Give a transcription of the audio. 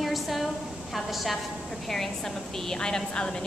Or so, have the chef preparing some of the items a la.